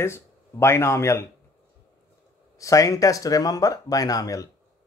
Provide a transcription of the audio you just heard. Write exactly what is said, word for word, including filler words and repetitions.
Is binomial. Sign test, remember binomial.